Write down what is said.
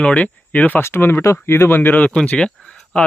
ನೋಡಿ, ಇದು ಫಸ್ಟ್ ಬಂದ್ಬಿಟ್ಟು ಇದು ಬಂದಿರೋದು ಕುಂಚಿಗೆ.